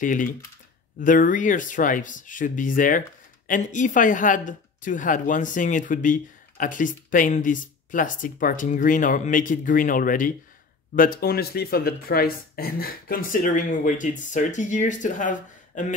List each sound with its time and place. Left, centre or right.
0.0 s a woman's voice: left